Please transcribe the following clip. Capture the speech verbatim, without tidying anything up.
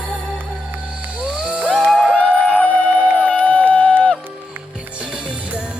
같이.